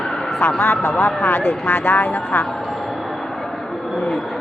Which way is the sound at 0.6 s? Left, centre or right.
Left.